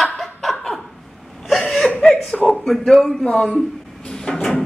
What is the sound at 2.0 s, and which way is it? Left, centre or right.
Chuckle, centre.